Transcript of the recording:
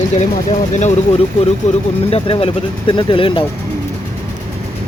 ചെളി മാത്രം തന്നെ ഒരു ഒരു ഒരു ഒരു കുന്നിന്റെ അത്രയും വലുപ്പത്തിൽ തന്നെ ചെളി ഉണ്ടാവും.